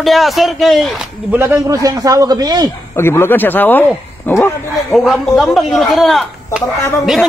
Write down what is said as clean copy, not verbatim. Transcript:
Dia sir kay gibulagan ko siyang asawa gabi eh. Oh, gibulagan siya asawa? Oh. Ba? Oh, gambang guro sir na. Tabang-tabang. Di man.